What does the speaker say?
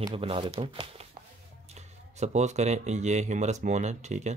यहीं पे बना देता हूँ। सपोज़ करें ये ह्यूमरस बोन है, ठीक है।